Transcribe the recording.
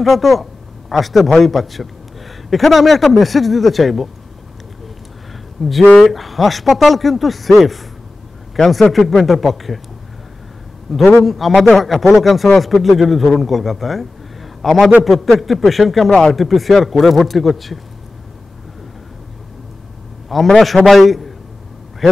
তো আসতে ভয়ই পাচ্ছেন। এখানে আমি একটা মেসেজ দিতে চাইব যে হাসপাতাল কিন্তু সেফ ক্যান্সার ট্রিটমেন্টের পক্ষে। ধরুন আমাদের অ্যাপোলো ক্যান্সার হসপিটালে যদি ধরুন কলকাতায় আমাদের প্রত্যেকটি পেশেন্টকে আমরা RT-PCR করে ভর্তি করছি। আমরা সবাই।